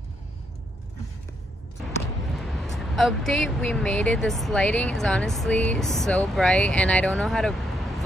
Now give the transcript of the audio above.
Update, we made it. This lighting is honestly so bright and I don't know how to.